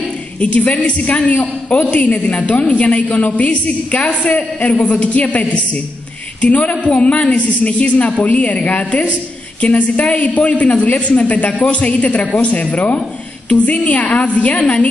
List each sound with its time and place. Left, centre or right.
0.4 s a man's voice: left
6.4 s a man's voice: left